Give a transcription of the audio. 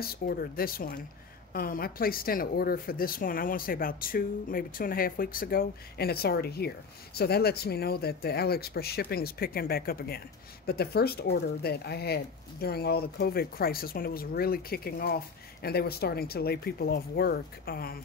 Ordered this one. I placed in an order for this one, I want to say about 2, maybe 2.5 weeks ago, and it's already here. So that lets me know that the AliExpress shipping is picking back up again. But the first order that I had during all the COVID crisis, when it was really kicking off and they were starting to lay people off work,